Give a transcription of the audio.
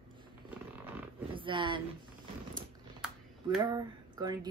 Then we're going to